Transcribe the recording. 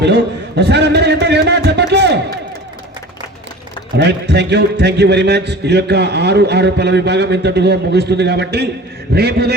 ఒకసారి అందరూ ఎంత చెప్పట్లు. Right, thank you, thank you very much. ఈ యొక్క 6 6 పల విభాగం ఇంతటితో ముగుస్తుంది కాబట్టి రేపు ఉదయం.